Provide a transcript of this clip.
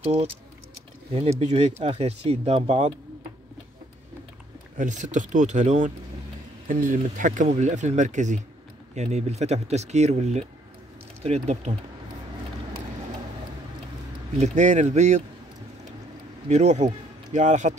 خطوط اللي هن بيجوا هيك آخر شيء قدام بعض. هالست خطوط هلون هن اللي بيتحكموا بالقفل المركزي، يعني بالفتح والتسكير وطريقة ضبطهم. الاثنين البيض بيروحوا يا على خط.